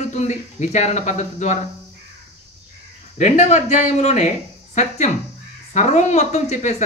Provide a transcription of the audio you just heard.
జరుగుతుంది విచారణ పద్ధతి ద్వారా. రెండవ అధ్యాయంలోనే సత్యం సర్వం మొత్తం చెప్పేశారు.